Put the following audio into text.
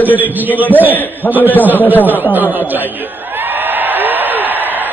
जीवन से हमेशा हमेशा हटाना चाहिए।